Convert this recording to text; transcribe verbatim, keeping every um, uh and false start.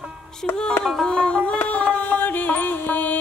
সুরে।